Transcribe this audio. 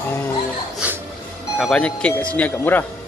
Kabarnya kek kat sini agak murah.